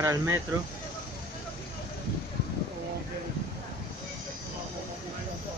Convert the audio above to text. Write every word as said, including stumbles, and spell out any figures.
Al metro.